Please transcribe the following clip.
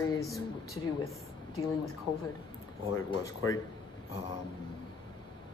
To do with dealing with COVID? Well, it was quite.